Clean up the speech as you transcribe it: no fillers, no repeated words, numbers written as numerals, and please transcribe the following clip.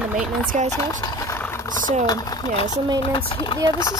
The maintenance guy's house. So, yeah, it's the maintenance. Yeah, this is.